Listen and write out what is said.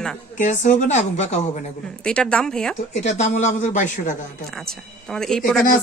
না, কেস হবে না এবং বাঁকাও হবে না এগুলো। তো এটার দাম ভাইয়া? তো এটার দাম হলো আমাদের 2200 টাকা এটা। আচ্ছা, তোমাদের এই প্রোডাক্ট।